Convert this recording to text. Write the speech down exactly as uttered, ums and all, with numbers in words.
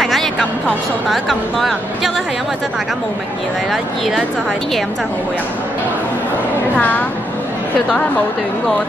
成間嘢咁樸素，但係咁多人，一咧係因為真係大家慕名而嚟啦，二咧就係啲嘢飲真係好好飲。你睇下條隊係冇短過。